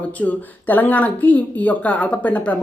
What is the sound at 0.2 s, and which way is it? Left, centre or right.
Speech, left.